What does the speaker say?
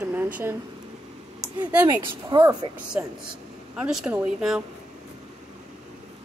Dimension. That makes perfect sense. I'm just gonna leave now.